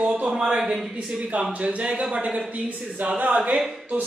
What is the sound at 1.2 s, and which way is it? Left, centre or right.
Speech, right.